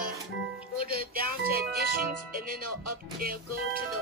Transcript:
Go down to additions, and then it'll go to the.